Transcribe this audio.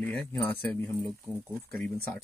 है। यहाँ से अभी हम लोगों को करीबन 60।